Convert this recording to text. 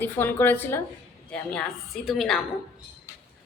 Phone করেছিল যে আমি আসছি, তুমি নামো।